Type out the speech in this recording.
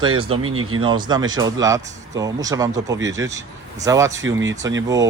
Tutaj jest Dominik i no, znamy się od lat, to muszę wam to powiedzieć. Załatwił mi, co nie było.